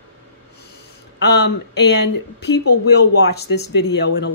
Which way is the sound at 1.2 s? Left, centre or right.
Left.